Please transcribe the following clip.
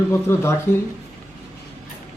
পত্র দাখিল।